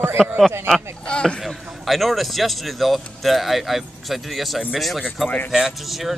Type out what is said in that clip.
More aerodynamic. Yeah. I noticed yesterday though that because I did it yesterday, I missed like a couple patches here.